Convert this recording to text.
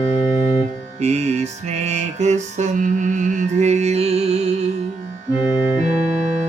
ഈ സ്നേഹസന്ധ്യയിൽ.